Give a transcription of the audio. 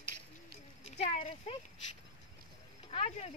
जाए रे से। आ जल्दी।